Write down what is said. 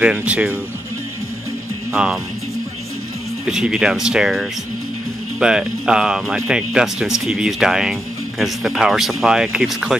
Into the TV downstairs. But I think Dustin's TV is dying because the power supply keeps clicking.